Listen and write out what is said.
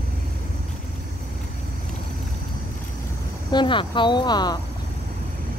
นั่นค่ะเขา